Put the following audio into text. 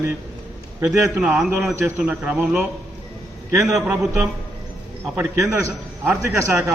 పెద్ద ఎత్తున ఆందోళన చేస్తున్న క్రమంలో కేంద్ర ప్రభుత్వం, అప్పటి కేంద్ర ఆర్థిక శాఖ.